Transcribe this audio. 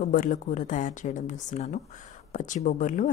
బొబ్బర్ల కూర తయారు చేయడం చూస్తున్నాను. పచ్చి బొబ్బర్లు.